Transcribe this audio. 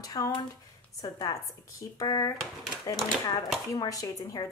Toned, so that's a keeper. Then we have a few more shades in here.